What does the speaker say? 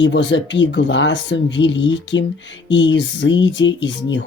И возопи гласом великим, и изыде из него.